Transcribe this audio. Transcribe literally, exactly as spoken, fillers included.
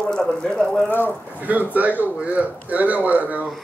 Por la corneta, weón. Un saco, weón. Es una weón, no.